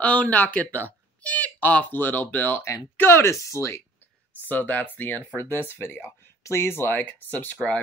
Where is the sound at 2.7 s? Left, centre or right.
Left.